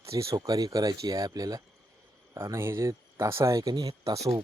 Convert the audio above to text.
त्रिसोकारी करायची आहे आपल्याला. आणि हे जे तासं आहे की नाही, हे तासं.